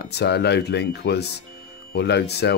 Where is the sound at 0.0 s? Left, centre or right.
Left.